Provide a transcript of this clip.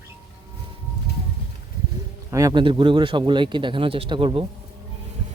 আমি আপনাদের ঘুরে ঘুরে সবগুলোকে দেখানোর চেষ্টা করব।